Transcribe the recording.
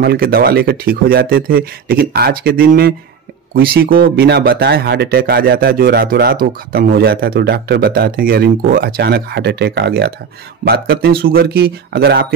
के दवा लेकर ठीक हो जाते थे, लेकिन आज के दिन में किसी को बिना बताए हार्ट अटैक आ जाता है, जो रातों रात वो खत्म हो जाता है। तो डॉक्टर बताते हैं कि यार इनको अचानक हार्ट अटैक आ गया था। बात करते हैं शुगर की। अगर आपके